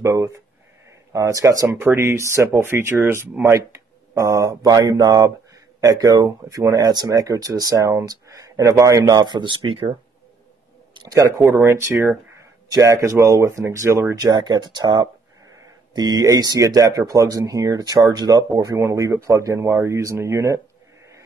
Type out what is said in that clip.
Both. It's got some pretty simple features: mic, volume knob, echo, if you want to add some echo to the sounds, and a volume knob for the speaker. It's got a 1/4 inch here jack as well, with an auxiliary jack at the top. The AC adapter plugs in here to charge it up, or if you want to leave it plugged in while you're using the unit.